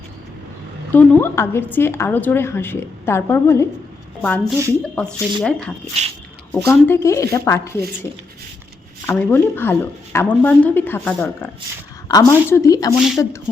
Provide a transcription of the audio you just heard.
তনু আগের চেয়ে আরও জোরে হাসে, তারপর বলে, বান্ধবী অস্ট্রেলিয়ায় থাকে, ওখান থেকে এটা পাঠিয়েছে। আমি বলি, ভালো, এমন বান্ধবী থাকা দরকার। আমার যদি এমন একটা।